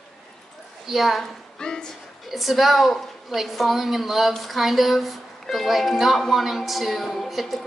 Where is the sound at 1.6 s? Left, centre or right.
Centre.